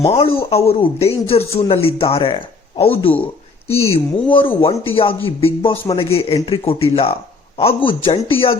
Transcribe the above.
ಮಾಳು ಅವರು ಡೇಂಜರ್ ಝೋನ್ನಲ್ಲಿದ್ದಾರೆ. ಹೌದು, ಈ ಮೂವರು ಒಂಟಿಯಾಗಿ ಬಿಗ್ ಬಾಸ್ ಮನೆಗೆ ಎಂಟ್ರಿ ಕೊಟ್ಟಿಲ್ಲ ಹಾಗೂ ಜಂಟಿಯಾಗಿ.